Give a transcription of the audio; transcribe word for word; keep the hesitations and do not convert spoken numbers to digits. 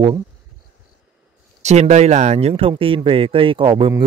Uống. Trên đây là những thông tin về cây cỏ bờm ngựa.